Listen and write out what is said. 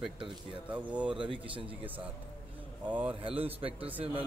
Inspector किया था, वो रवि किशन जी के साथ। और हेलो इंस्पेक्टर से मैं।